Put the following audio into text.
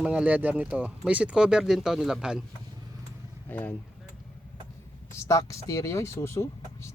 Mga leather nito. May seat cover din to nilabhan. Ayan. Stock stereo, Isuzu.